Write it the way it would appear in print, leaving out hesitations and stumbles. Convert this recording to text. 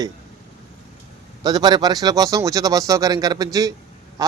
తదుపరి పరీక్షల కోసం ఉచిత బస్సు సౌకర్యం కల్పించి.